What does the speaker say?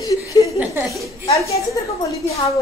और कैसे तेरे को बोली थी हाँ?